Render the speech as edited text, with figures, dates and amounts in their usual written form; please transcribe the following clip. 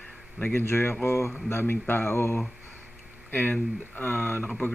Nag-enjoy ako, daming tao, and nakapag